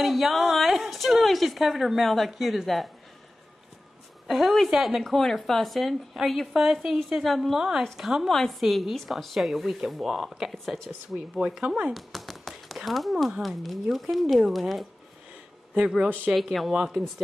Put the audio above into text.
Yawn. She looks like she's covered her mouth. How cute is that? Who is that in the corner fussing? Are you fussing? He says, I'm lost. Come on, see. He's going to show you we can walk. That's such a sweet boy. Come on. Come on, honey. You can do it. They're real shaky on walking still.